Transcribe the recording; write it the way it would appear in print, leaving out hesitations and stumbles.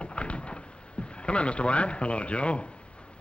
Come in, Mr. Wyatt. Hello, Joe.